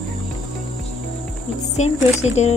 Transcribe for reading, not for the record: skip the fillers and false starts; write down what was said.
With same procedure,